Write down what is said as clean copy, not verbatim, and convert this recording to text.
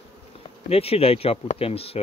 Deci și de aici putem să